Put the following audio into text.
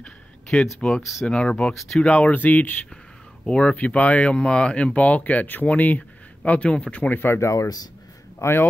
Kids books and other books, $2 each, or if you buy them in bulk at 20, I'll do them for $25. I